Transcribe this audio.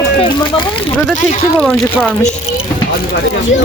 Burada tekli baloncuk varmış.